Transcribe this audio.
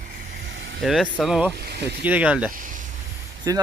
Evet, sana o. Öteki de geldi. Senin.